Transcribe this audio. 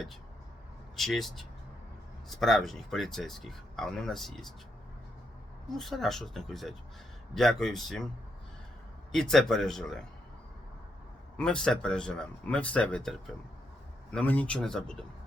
Честь справжніх поліцейських, а вони в нас є. Мусора, що з них взяти. Дякую всім. І це пережили. Ми все переживемо, ми все витерпимо. Но ми нічого не забудемо.